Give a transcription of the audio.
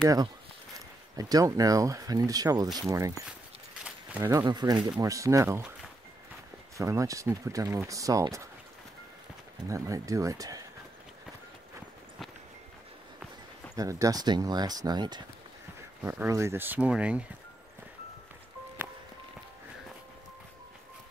Go. I don't know if I need to shovel this morning, and I don't know if we're going to get more snow, so I might just need to put down a little salt, and that might do it. Got a dusting last night, or early this morning.